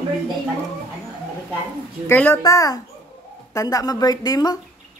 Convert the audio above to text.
Kaibigan ka ng ano, Amerikano. Carlota, tanda mo birthday mo?